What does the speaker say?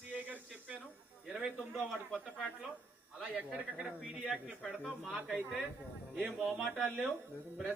CI గారికి చెప్పాను, 29వ ward కొత్తపేటలో అలా ఎక్కడికక్కడ పీడీ యాక్ట్లు పెడతాం. మాకైతే ఏ మోమాటాలు లేవు.